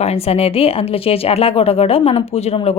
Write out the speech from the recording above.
Coins అనేది అందులో చేర్చి అలా కూడా మనం పూజ రూమ్లో.